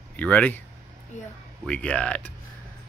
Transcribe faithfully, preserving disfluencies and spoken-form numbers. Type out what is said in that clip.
You ready? Yeah. We got